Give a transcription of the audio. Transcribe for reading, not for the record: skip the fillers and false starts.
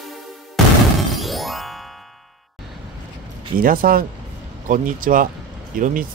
皆さんこんにちは。ひろみつ。